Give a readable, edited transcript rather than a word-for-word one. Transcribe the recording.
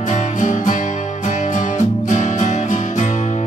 (no speech)